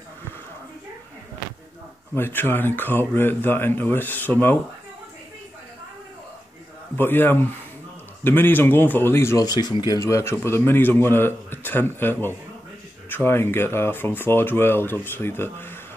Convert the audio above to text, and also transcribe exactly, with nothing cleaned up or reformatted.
I might try and incorporate that into it somehow. But yeah, um, the minis I'm going for, well, these are obviously from Games Workshop, but the minis I'm gonna attempt, uh, well, try and get are from Forge World, obviously the